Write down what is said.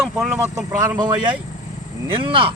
పనులు మొత్తం ప్రారంభమయ్యాయి. నిన్న